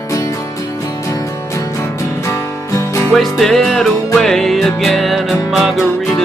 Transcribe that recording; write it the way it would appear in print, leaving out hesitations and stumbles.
Wasted away again in Margarita.